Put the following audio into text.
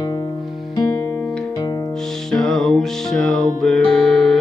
So sober.